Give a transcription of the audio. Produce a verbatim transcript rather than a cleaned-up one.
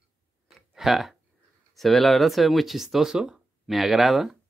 Ja. Se ve, la verdad se ve muy chistoso, me agrada.